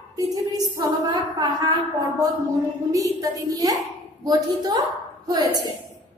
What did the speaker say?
পৃথিবীর স্থলভাগ পাহাড়, পর্বত, মরুভূমি ইত্যাদি নিয়ে গঠিত হয়েছে।